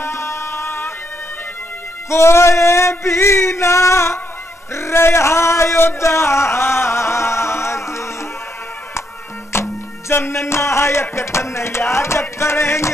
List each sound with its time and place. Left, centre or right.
0.0 s music: left
2.0 s a sound: left
9.5 s music: left